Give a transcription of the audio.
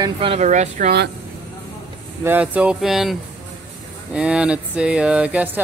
In front of a restaurant that's open, and it's a guest house.